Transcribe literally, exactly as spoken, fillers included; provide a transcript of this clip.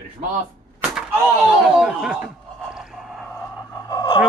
Finish him off. Oh!